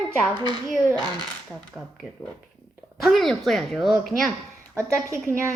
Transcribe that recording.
자국이 안타깝게도 없습니다. 당연히 없어야죠. 그냥 어차피 그냥.